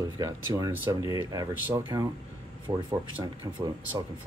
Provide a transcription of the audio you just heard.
We've got 278 average cell count, 44% cell confluence.